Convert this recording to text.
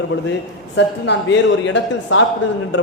பொழுது சற்று நான் வேறு ஒரு இடத்தில் சாப்பிடுகின்ற.